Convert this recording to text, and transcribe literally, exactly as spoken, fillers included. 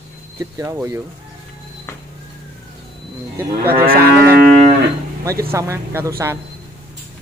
Chích cho nó bồi dưỡng. Chích Catosan đó em, mới chích xong á, Catosan.